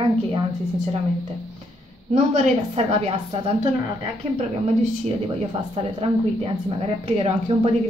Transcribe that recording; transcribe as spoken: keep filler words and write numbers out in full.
Granché, anzi sinceramente. Non vorrei passare la piastra, tanto non ho neanche in programma di uscire, li voglio far stare tranquilli, anzi magari applicherò anche un po' di